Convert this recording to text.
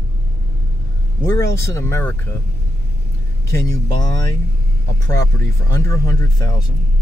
Where else in America can you buy a property for under $100,000?